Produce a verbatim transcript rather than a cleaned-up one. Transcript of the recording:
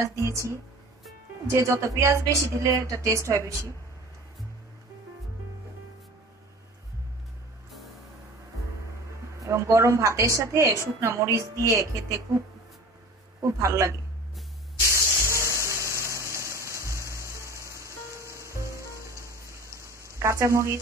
দিয়েছি, যে যত পেঁয়াজ বেশি দিলে এটা টেস্ট হয় বেশি। এবং গরম ভাতের সাথে শুকনা মরিচ দিয়ে খেতে খুব খুব ভালো লাগে। কাঁচা মরিচ।